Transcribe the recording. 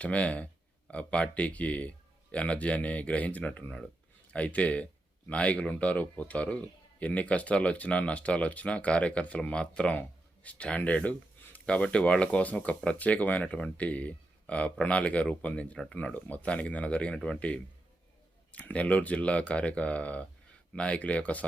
కష్టమే పార్టీకి ఎనర్జీ అని గ్రహించినట్టున్నాడు. అయితే నాయకులు ఉంటారు, పోతారు. ఎన్ని కష్టాలు వచ్చినా నష్టాలు వచ్చినా కార్యకర్తలు మాత్రం స్టాండర్డ్. కాబట్టి వాళ్ళ కోసం ఒక ప్రత్యేకమైనటువంటి ప్రణాళిక రూపొందించినట్టున్నాడు. మొత్తానికి నిన్న జరిగినటువంటి నెల్లూరు జిల్లా నాయకుల యొక్క